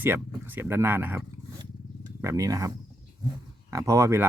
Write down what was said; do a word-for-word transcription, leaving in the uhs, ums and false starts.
สียบเสียบด้านหน้านะครับ แบบนี้นะครับ เพราะว่าเวลา